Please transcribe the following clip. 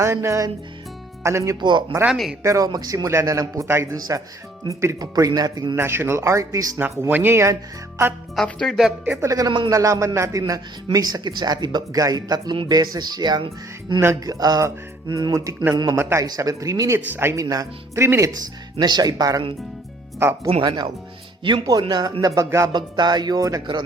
Alam niyo po, marami. Pero magsimula na lang po tayo dun sa pinagpupray nating national artist, nakuha niya yan. At after that, eh talaga namang nalaman natin na may sakit sa Ate Guy. Tatlong beses siyang muntik nang mamatay. Sabi, 3 minutes, I mean na, 3 minutes na siya ay parang pumanaw. Yun po, na nabagabag tayo, nagkaroon.